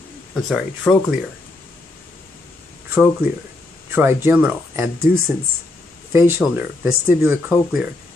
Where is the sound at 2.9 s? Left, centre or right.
Centre.